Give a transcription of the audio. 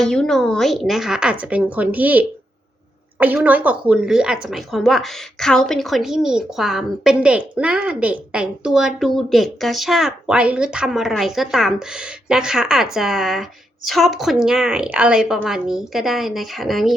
ยุน้อยนะคะ อาจจะเป็นคนที่ อายุน้อยกว่าคุณ หรืออาจจะหมายความว่าเขาเป็นคนที่มีความเป็นเด็กหน้าเด็กแต่งตัวดูเด็กกระชากวัยหรือทำอะไรก็ตามนะคะ อาจจะชอบคนง่ายอะไรประมาณนี้ก็ได้นะคะนะมี